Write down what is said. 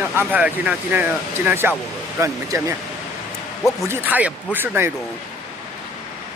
安排今天下午让你们见面。我估计他也不是那种。